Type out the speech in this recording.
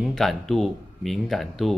敏感度，敏感度。